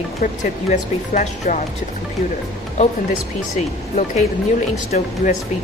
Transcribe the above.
Encrypted USB flash drive to the computer. Open this PC. Locate the newly installed USB.